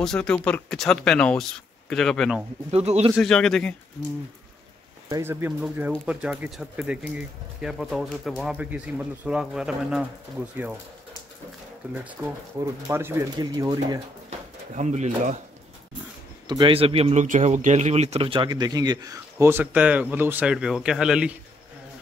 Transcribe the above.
हो सकते ऊपर छत पे ना हो, उस जगह पे ना हो, तो उधर से जाके देखें। गाइस अभी हम लोग जो है ऊपर जाके छत पे देखेंगे, क्या पता हो सकता है वहाँ पे किसी मतलब सुराख वगैरह में ना घुस गया हो। तो let's go. और बारिश भी हल्की हल्की हो रही है अल्हम्दुलिल्लाह। तो गाइस अभी हम लोग जो है वो गैलरी वाली तरफ जाके देखेंगे, हो सकता है मतलब उस साइड पे हो। क्या है अली?